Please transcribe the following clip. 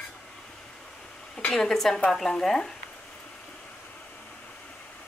இட்லி வந்துருச்சான்னு பார்க்கலாங்க.